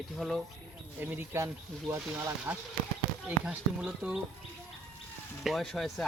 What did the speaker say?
এটি হলো American Guatemala ঘাস। এই ঘাসটি মূলত বয়স হয়েছে।